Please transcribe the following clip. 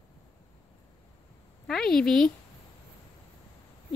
Hi, Evie.